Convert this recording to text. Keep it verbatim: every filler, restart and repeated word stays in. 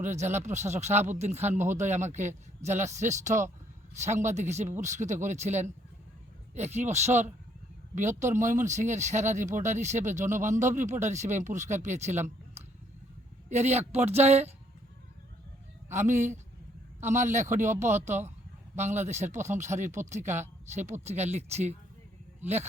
জেলা প্রশাসক শাহাবুদ্দিন খান মহোদয় আমাকে জেলার শ্রেষ্ঠ সাংবাদিক হিসেবে পুরস্কৃত করেছিলেন। একই বছর বৃহত্তর ময়মনসিংহের সেরা রিপোর্টার হিসেবে, জনবান্ধব রিপোর্টার হিসেবে আমি পুরস্কার পেয়েছিলাম। এরই এক পর্যায়ে আমি আমার লেখনী অব্যাহত, বাংলাদেশের প্রথম সারির পত্রিকা, সেই পত্রিকা লিখছি, লেখা।